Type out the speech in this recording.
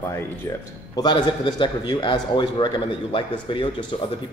By Egypt. Well, that is it for this deck review. As always, we recommend that you like this video just so other people